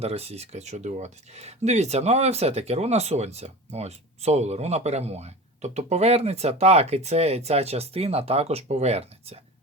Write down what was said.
Російська, що дивуватись. Дивіться, ну але все-таки руна сонця. Ось, Соло, руна перемоги. Тобто повернеться, так, і ця частина також повернеться.